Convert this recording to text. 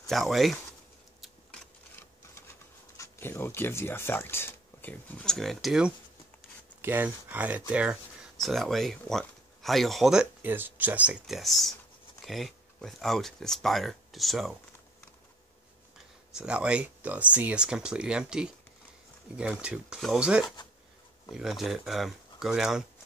That way, it will give the effect. Okay, what's going to do? Again, hide it there. So that way, how you hold it is just like this. Okay, without the spider to show. So that way, they'll see it's completely empty. You're going to close it. You're going to go down.